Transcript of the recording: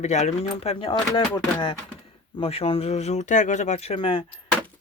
Będzie aluminium pewnie odlewu, trochę mosiądzu żółtego, zobaczymy.